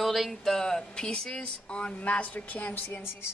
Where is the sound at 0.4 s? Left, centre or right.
Centre.